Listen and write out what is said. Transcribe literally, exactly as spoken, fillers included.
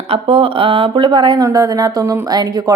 അപ്പോൾ പുള്ളി പറയുന്നുണ്ട് അതിനകത്തൊന്നും എനിക്ക്.